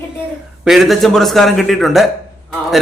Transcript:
ഇപ്പൊ എഴുത്തച്ഛൻ പുരസ്കാരം കിട്ടിയിട്ടുണ്ട്.